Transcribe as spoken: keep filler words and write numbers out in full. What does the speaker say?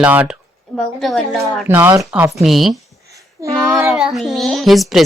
Lord, About our Lord, nor of me nor of me his.